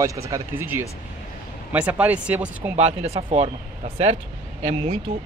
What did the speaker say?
A cada 15 dias. Mas se aparecer, vocês combatem dessa forma, tá certo? É muito